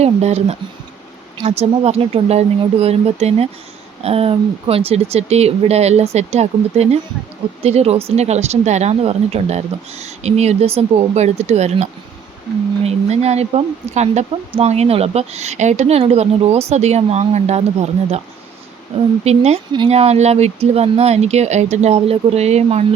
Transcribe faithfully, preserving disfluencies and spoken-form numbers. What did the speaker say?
ഉണ്ടായിരുന്നു. അച്ചമ്മ പറഞ്ഞിട്ടുണ്ടായിരുന്നു ഇങ്ങോട്ട് വരുമ്പോഴത്തേന് ചെടിച്ചട്ടി ഇവിടെ എല്ലാം സെറ്റാക്കുമ്പോഴത്തേന് ഒത്തിരി റോസിന്റെ കളക്ഷൻ തരാമെന്ന് പറഞ്ഞിട്ടുണ്ടായിരുന്നു. ഇനി ഒരു ദിവസം പോകുമ്പോൾ എടുത്തിട്ട് വരണം. ഇന്ന് ഞാനിപ്പം കണ്ടപ്പം വാങ്ങിയെന്നുള്ളൂ. അപ്പോൾ ഏട്ടനും എന്നോട് പറഞ്ഞു റോസ് അധികം വാങ്ങണ്ടെന്ന് പറഞ്ഞതാണ്. പിന്നെ ഞാൻ എല്ലാം വീട്ടിൽ വന്ന് എനിക്ക് ഏട്ടൻ രാവിലെ കുറേ മണ്ണ്.